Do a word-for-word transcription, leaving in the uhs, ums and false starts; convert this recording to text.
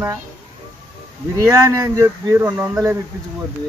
బిర్యానీ అని చెప్పి రెండు వందలు ఏమి ఇప్పించిపోతుంది.